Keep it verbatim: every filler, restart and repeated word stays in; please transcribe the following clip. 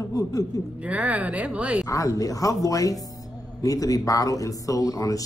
Girl, that voice. I li- her voice needs to be bottled and sold on a.